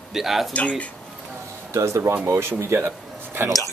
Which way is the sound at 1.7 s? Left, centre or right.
Right.